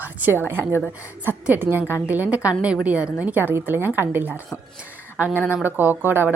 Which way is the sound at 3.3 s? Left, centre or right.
Right.